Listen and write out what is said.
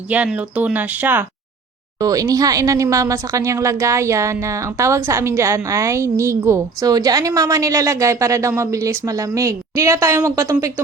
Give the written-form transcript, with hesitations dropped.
Yan, luto na siya. So, inihain na ni Mama sa kanyang lagayan na ang tawag sa amin dyan ay nigo. So, dyan ni Mama nilalagay para daw mabilis malamig. Hindi na tayo magpatumpik.